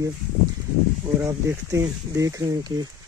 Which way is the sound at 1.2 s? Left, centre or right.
Right.